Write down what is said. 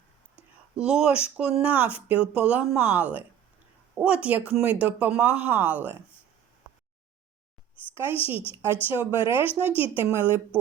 Ложку навпіл поламали. От як ми допомагали. Скажіть, а чи обережно діти мили